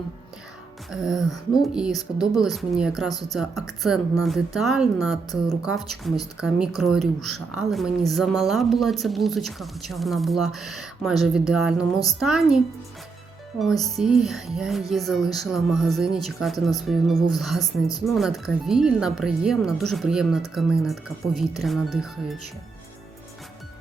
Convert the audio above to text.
Ну і сподобалась мені якраз оця акцентна деталь над рукавчиком, ось така мікрорюша. Але мені замала була ця блузочка, хоча вона була майже в ідеальному стані. Ось, і я її залишила в магазині чекати на свою нову власницю. Ну, вона така вільна, приємна, дуже приємна тканина, така повітряна, дихаюча.